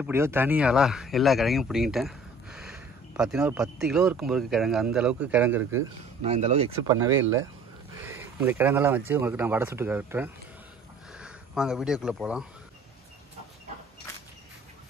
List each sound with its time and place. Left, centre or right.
0.0 s speech: centre
6.2 s speech: right
7.9 s a sound: centre
9.1 s speech: centre